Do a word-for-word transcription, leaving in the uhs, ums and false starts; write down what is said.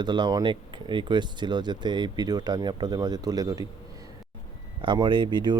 ধরলাম। অনেক রিকোয়েস্ট ছিল যাতে এই ভিডিওটা আমি আপনাদের মাঝে তুলে ধরি। আমার এই ভিডিও।